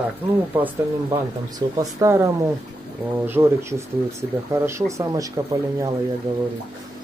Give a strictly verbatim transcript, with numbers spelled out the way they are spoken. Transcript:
Так, ну по остальным банкам все по-старому. Жорик чувствует себя хорошо, самочка полиняла, я говорю.